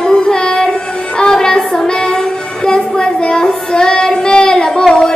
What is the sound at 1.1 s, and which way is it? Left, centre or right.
Music, centre.